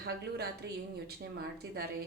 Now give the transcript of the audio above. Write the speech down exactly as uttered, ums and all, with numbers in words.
ಹಗಲು ರಾತ್ರಿ ಏನು ಯೋಚನೆ ಮಾಡ್ತಿದ್ದಾರೆ.